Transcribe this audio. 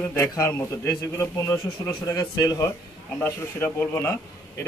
দেখার মতো ড্রেস, এগুলো 1500-1600 টাকা সেল হয়, আমরা আসলে সেটা বলবো না। এটা।